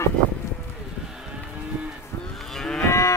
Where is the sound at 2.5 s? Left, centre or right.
Centre.